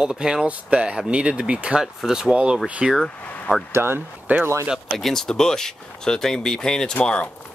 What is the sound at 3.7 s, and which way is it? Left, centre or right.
Speech, right.